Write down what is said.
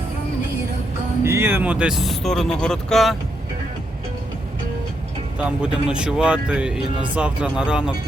Їдемо десь в сторону городка. Там будемо ночувати і на завтра на ранок.